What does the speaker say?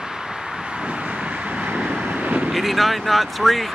8903.